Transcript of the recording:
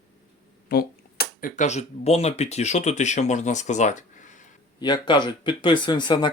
Ну, як кажуть, bon appétit, що тут ще можна сказати? Як кажуть, підписуємося на